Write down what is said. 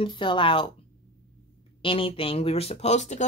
Fill out anything. We were supposed to go.